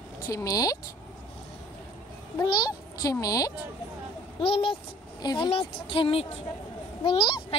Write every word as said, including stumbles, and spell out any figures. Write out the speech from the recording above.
Kemik. Bu ne? Kemik. Yemek. Evet. Yemek. Kemik. Bu ne?